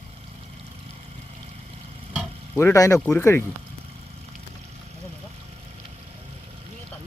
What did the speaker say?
ഊരിട്ട് അതിന്റെ കുരുക്കഴിക്കും.